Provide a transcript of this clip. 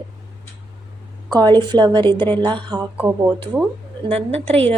Cauliflower ಇದ್ರೆಲ್ಲ ಹಾಕೋಬೋದು. ನನ್ನ ಹತ್ರ ಇರೋ.